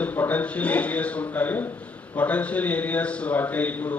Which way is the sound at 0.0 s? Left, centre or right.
Centre.